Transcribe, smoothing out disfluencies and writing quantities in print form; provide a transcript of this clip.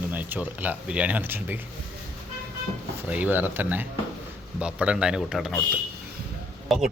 നെയ്ച്ചോറ് അല്ല, ബിരിയാണി വന്നിട്ടുണ്ട്. ഫ്രൈ വേറെ തന്നെ. പപ്പടം ഉണ്ടായിന് കുട്ടേട്ടനോടുത്ത്.